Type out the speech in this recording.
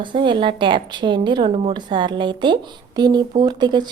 ఇలా ట్యాప్ చేయండి 2-3 సార్లు అయితే. దీన్ని పూర్తిగా.